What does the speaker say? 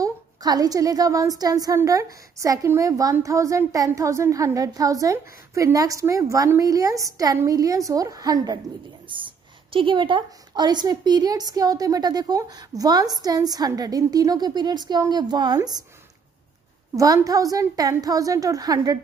खाली चलेगा ones, tens, hundred, second में 1000, 10,000, 100,000, फिर नेक्स्ट में 1 मिलियंस, 10 मिलियंस और 100 मिलियंस। ठीक है बेटा। और इसमें पीरियड्स क्या होते हैं बेटा, देखो ones, tens, hundred, इन तीनों के पीरियड्स क्या होंगे, वंस, 1000, 10,000 और 100।